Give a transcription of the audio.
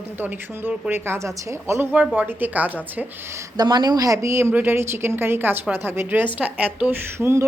কিন্তু অনেক সুন্দর করে কাজ আছে, অল ওভার বডিতে কাজ আছে। দামানেও হ্যাভি এমব্রয়ডারি চিকেনকারি কাজ করা থাকবে। ড্রেসটা এত সুন্দর।